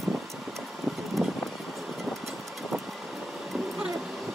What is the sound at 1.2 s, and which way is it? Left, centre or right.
Vehicle, centre.